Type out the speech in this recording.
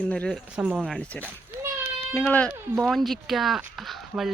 ഇന്നൊരു സംഭവം കാണിച്ചു തരാം. നിങ്ങൾ ബോഞ്ചിക്ക വള്ളി.